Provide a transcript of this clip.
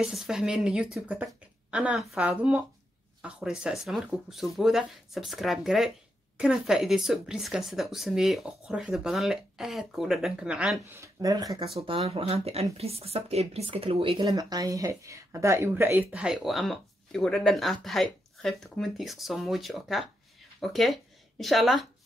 Meeshaas fahmeenna, YouTube-ka tag, anaa Faadumo aa qoraysaa, isla markuu kusoo booda. Subscribe garee kana faa'iideyso bariiskan sidaan u sameeyey oo quruxda badan leh, aadka u dhadhanka macaan, dhararka kaasoo daadan. Run ahaantii aan bariiska sabka ee bariiska kale wuu igala macaan yahay. Haddaa igu ra'yi tahay oo ama igu dhadhan aad tahay, qaybta commenti iska soo muuji. Okay, insha Allah.